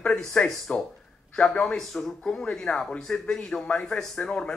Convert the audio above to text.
Predissesto, cioè abbiamo messo sul comune di Napoli, se venite, un manifesto enorme.